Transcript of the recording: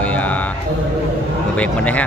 Người Việt mình đây ha.